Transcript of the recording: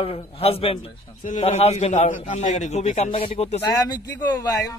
Husband, তার husband আর খুবই কান্নাকাটি করতেছে। ভাই আমি কি করবো ভাই?